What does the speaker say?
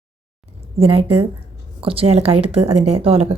ഇതിനായിട്ട് കുറച്ച് ഏലക്കായ എടുത്ത് അതിന്റെ തോലൊക്കെ.